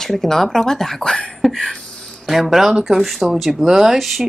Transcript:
Que não é prova d'água. Lembrando que eu estou de blush.